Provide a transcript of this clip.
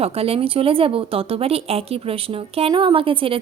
সকালে আমি চলে যাব ততবারই একই প্রশ্ন, কেন আমাকে ছেড়ে?